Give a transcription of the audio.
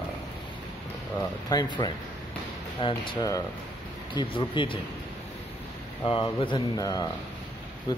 time frame and keeps repeating within.